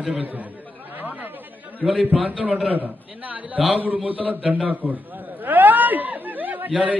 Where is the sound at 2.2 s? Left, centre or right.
Right.